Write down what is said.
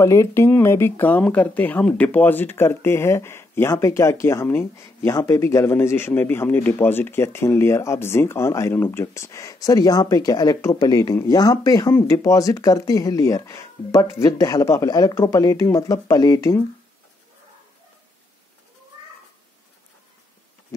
Plating में भी काम करते हैं, हम डिपॉजिट करते हैं। यहाँ पे क्या किया हमने, यहाँ पे भी गैल्वेनाइजेशन में भी हमने डिपॉजिट किया thin layer of zinc on iron objects. Sir यहाँ पे क्या इलेक्ट्रोप्लेटिंग, यहाँ पे हम डिपॉजिट करते हैं layer but with the help of electroplating, मतलब प्लेटिंग।